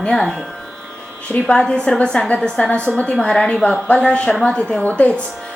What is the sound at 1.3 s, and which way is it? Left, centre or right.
A woman's voice, centre.